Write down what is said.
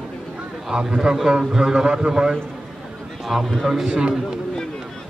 आं बिथांखौ धन्यबाद होबाय। आं बिथांनिसिम।